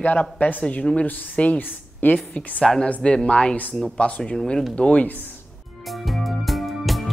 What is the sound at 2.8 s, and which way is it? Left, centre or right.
Speech, left.